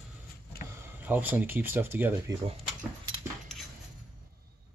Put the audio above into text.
Helps when you keep stuff together, people.